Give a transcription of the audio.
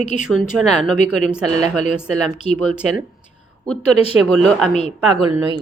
কি শুনছ না নবী করিম সাল্লাল্লাহু আলাইহি ওয়াসাল্লাম কি বলছেন? উত্তরে সে বলল, আমি পাগল নই।